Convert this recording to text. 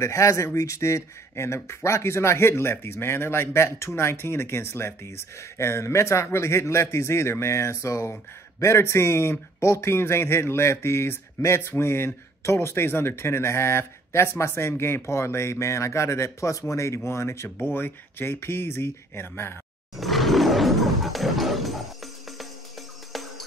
It hasn't reached it, and the Rockies are not hitting lefties, man. They're like batting .219 against lefties, and the Mets aren't really hitting lefties either, man. So better team. Both teams ain't hitting lefties. Mets win. Total stays under 10.5. That's my same game parlay, man. I got it at plus 181. It's your boy, Jay Peasy, and I'm out.